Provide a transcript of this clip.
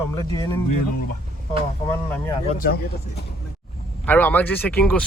Omelette দিয়ে নে নিদিয়ে? অঁ, অকণমান আমি আগত যাওঁ। আৰু আমাক যি চেকিং কৰিছে।